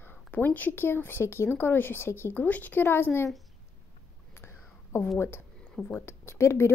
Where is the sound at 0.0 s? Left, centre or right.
Left.